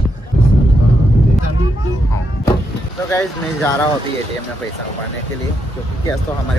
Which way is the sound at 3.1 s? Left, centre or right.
Centre.